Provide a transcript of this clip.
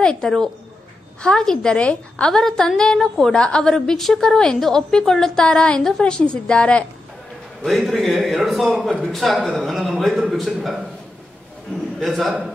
ರೈತರು. ಹಾಗಿದ್ದರೆ ಅವರ ತಂದೆಯನ್ನು ಕೂಡ ಅವರು ಭಿಕ್ಷುಕರು ಎಂದು ಒಪ್ಪಿಕೊಳ್ಳುತ್ತಾರಾ ಎಂದು ಪ್ರಶ್ನಿಸಿದ್ದಾರೆ. ರೈತರಿಗೆ 2000 ರೂಪಾಯಿ ಭಿಕ್ಷೆ ಆಗ್ತದೆ. ನಮ್ಮ ರೈತರು ಭಿಕ್ಷುಕ ಏನ್ ಸರ್?